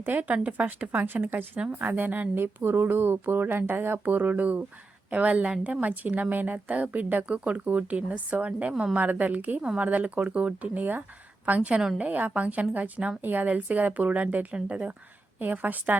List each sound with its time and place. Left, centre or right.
0.0 s a woman's voice: right